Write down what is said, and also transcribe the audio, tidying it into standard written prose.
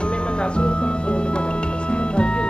Mais man daal su doon sama sago du ma dem parce que daal.